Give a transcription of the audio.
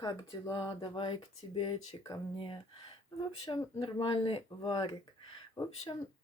Как дела, давай к тебе чи ко мне. Ну, в общем, нормальний варик. В общем,